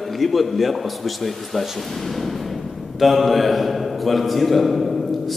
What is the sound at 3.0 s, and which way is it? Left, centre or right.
A man's voice, centre.